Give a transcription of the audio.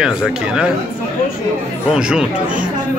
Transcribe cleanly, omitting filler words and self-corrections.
Aqui, né? São conjuntos. Conjuntos.